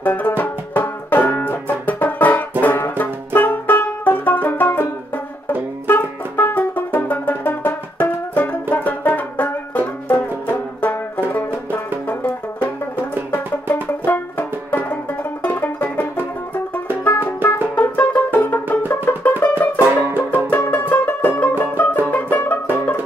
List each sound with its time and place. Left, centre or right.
0.0 s music: left
10.5 s banjo: left
14.0 s banjo: left
15.4 s music: left
19.8 s music: right
20.5 s music: left